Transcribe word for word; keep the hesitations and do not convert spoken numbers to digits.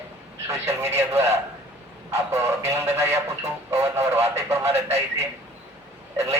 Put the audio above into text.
Social media દ્વારા આપ અભિનંદન આપું છું. અવારનવાર વાતે પણ મારે થાય છે એટલે.